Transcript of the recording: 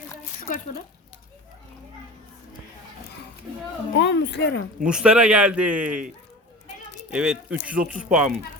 Şu kaç para? Aa, Muslera. Muslera geldi. Evet, 330 puan.